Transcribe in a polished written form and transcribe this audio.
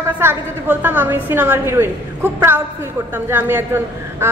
কাছে আগে যদি বলতাম আমি সিনেমার হিরোইন, খুব প্রাউড ফিল করতাম যে আমি একজন।